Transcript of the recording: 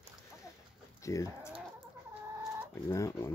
did, like that one.